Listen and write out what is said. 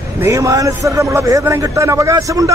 നിയമാനുസരണമുള്ള വേതനം കിട്ടാൻ അവകാശമുണ്ട്.